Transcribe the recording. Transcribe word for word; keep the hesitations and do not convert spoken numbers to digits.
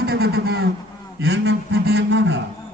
കിട്ടുന്നു. എണ്ണം P T M മൂന്ന്.